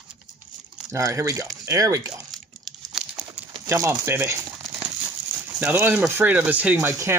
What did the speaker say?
All right, here we go. Here we go. Come on, baby. Now, the only thing I'm afraid of is hitting my camera.